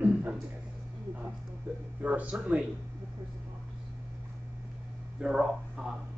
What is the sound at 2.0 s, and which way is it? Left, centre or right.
Speech, centre.